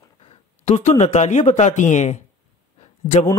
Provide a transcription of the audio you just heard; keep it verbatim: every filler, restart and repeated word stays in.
दोस्तों, नतालिया बताती हैं जब उन्होंने।